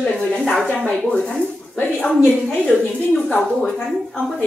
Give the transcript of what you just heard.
Là người lãnh đạo trang bày của hội thánh, bởi vì ông nhìn thấy được những cái nhu cầu của hội thánh, ông có thể.